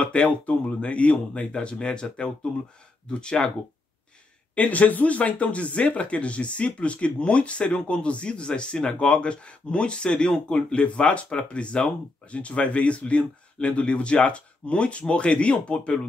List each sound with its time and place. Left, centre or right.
0.0 s speech: left
4.6 s speech: left